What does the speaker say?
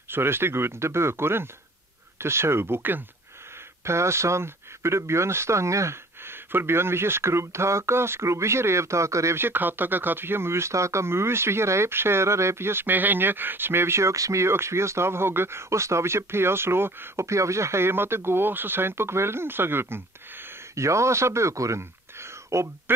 Så reiste gutten til bøkoren, til saubukken. Pæ, sa han, burde bjørn stange, for bjørn vil ikke skrubbtaka, skrubb vil ikke revtaka, rev ikke kattaka, katt vil ikke mustaka, mus vil ikke reip skjæra, reip vil ikke smed henge, smed vil ikke øks, smie øks vil ikke stav hogge, og stav vil ikke pea slå, og pea vil ikke heim att gå så seint på kvelden, sa gutten. Ja, sa bøkoren. Og.